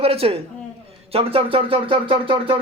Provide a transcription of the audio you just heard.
পেরেছে? চড় চড় চড় চড় চড় চড় চড় চড়।